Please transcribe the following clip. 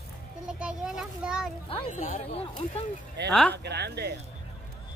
Se le cayó una flor. Ay, se le cayó. ¿Dónde están? ¿Ah? Grande.